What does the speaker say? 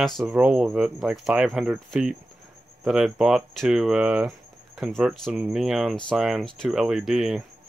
Massive roll of it, like 500 feet, that I bought to convert some neon signs to LED.